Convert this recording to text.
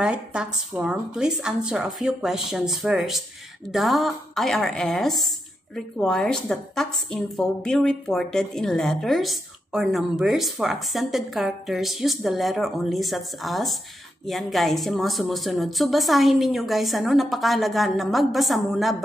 Write tax form, please answer a few questions first. The IRS requires that tax info be reported in letters or numbers. For accented characters, use the letter only, such as, yan guys, yung mga sumusunod. So, basahin ninyo guys, ano, napakahalaga na magbasa muna.